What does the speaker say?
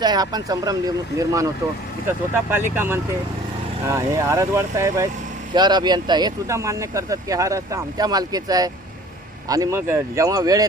आहे, हा पण संभ्रम निर्माण होतो. तिथं स्वतः पालिका म्हणते, हे आरदवाड साहेब आहेत शहर अभियंता, हे सुद्धा मान्य करतात की हा रस्ता आमच्या मालकीचा आहे. आणि मग जेव्हा वेळ